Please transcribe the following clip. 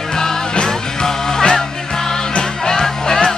Help me, Rhonda. Help, help.